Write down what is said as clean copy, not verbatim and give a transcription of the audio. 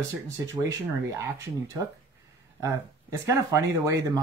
A certain situation or the action you took. It's kind of funny the way the